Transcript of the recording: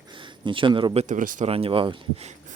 Нічого не робити в ресторані Вавель.